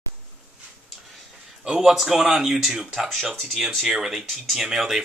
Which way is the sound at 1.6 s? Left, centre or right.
Centre.